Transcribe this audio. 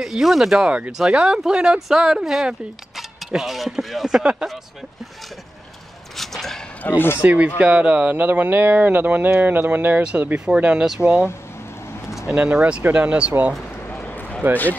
You and the dog. It's like, I'm playing outside, I'm happy. Oh, I love to be outside, trust me. You can see we've got another one there, another one there, another one there. So there'll be four down this wall, and then the rest go down this wall. But